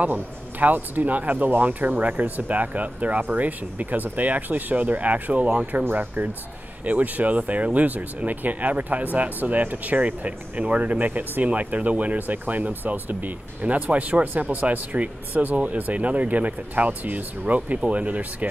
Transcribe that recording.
Problem. Touts do not have the long-term records to back up their operation, because if they actually show their actual long-term records, it would show that they are losers, and they can't advertise that, so they have to cherry pick in order to make it seem like they're the winners they claim themselves to be. And that's why short sample size streak sizzle is another gimmick that touts use to rope people into their scam.